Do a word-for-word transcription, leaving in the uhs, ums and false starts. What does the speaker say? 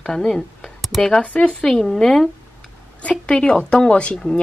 보다는 내가 쓸 수 있는 색들이 어떤 것이 있냐.